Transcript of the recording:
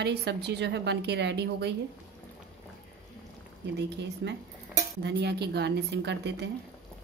हमारी सब्जी जो है बन के रेडी हो गई है। ये देखिए, इसमें धनिया की गार्निशिंग कर देते हैं।